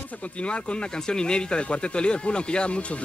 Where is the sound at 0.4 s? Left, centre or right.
Left.